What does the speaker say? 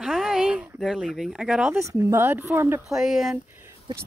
Hi, they're leaving. I got all this mud for them to play in, which